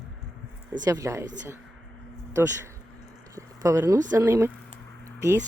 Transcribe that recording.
З'являються. Тож повернусь за ними після.